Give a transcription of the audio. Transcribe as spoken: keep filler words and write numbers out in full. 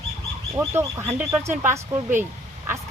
ও তো hundred percent pass করবেই। আজকে।